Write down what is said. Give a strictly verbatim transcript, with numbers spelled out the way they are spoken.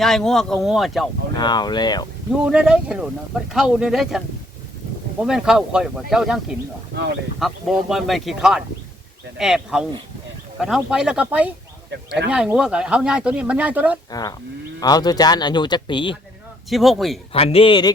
ย้ายงัวก็งัวเจ้า อ้าวแล้ว อยู่ในได้ฉันโลดนะมันเข้าในได้ฉันบ่แม่นเข้าข่อยบ่เจ้ายังกินว่ะ เอาเลย หักบ่มันไม่ขี้คร้านแอบเฮากันเฮาไปแล้วก็ไปกันย้ายงัวก็เฮาย้ายตัวนี้มันย้ายตัวนั้น อ้าวเอาตุจานอายุจักปี สิบหกปี หันนี่เด็ก.